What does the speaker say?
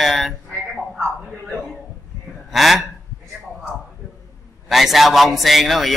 Hả? Tại sao bông sen nó mà?